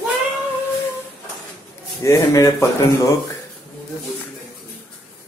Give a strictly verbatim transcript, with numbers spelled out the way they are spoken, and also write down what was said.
ये है मेरे पलटन लोग।